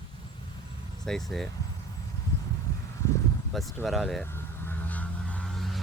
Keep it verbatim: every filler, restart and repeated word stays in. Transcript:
Size first வரால்.